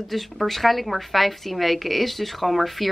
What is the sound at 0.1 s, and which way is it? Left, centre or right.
Speech, centre.